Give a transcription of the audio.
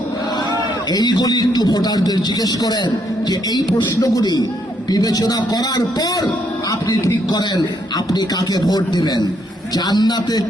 এইগুলি একটু ভোটারদের জিজ্ঞেস করেন যে এই প্রশ্নগুলি বিবেচনা করার পর আপনি ঠিক করেন আপনি কাকে ভোট দেবেন। জান্নাতে।